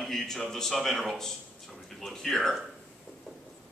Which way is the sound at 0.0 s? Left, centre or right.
Centre.